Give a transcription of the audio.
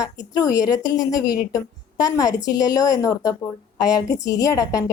ഇത്ര ഉയരത്തിൽ നിന്ന് വീണിട്ടും താൻ മരിച്ചില്ലല്ലോ എന്നോർത്തപ്പോൾ അയാൾക്ക് ചിരി അടക്കാൻ.